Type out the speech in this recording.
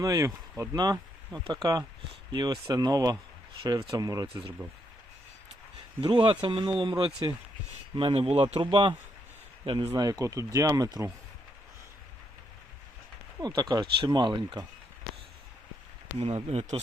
Мною одна отака, і ось ця нова, що я в цьому році зробив. Друга, це в минулому році в мене була труба, я не знаю, якого тут діаметру. Ну, така чималенька. Вона.